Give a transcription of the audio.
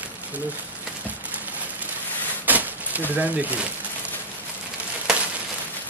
चलो ये डिज़ाइन देखिएगा।